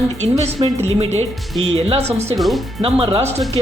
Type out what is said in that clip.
Investment Limited. ಈ ಎಲ್ಲ ಸಂಸ್ಥೆಗಳು ನಮ್ಮ ರಾಷ್ಟ್ರಕ್ಕೆ.